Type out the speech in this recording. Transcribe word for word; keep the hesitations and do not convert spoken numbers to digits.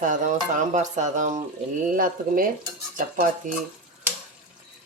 சாதம், சாம்பார் சாதம் எல்லாத்துக்குமே, சப்பாத்தி.